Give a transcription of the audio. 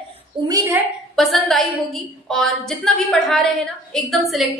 उम्मीद है पसंद आई होगी और जितना भी पढ़ा रहे हैं ना एकदम सिलेक्ट।